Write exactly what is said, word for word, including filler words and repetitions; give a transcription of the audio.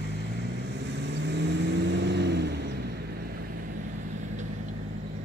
(no speech)